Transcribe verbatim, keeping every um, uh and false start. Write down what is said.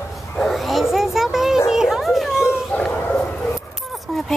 This is a baby. Hi. That's my baby.